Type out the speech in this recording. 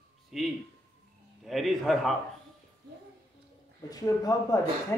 See, there is her house. But Srila Prabhupada, the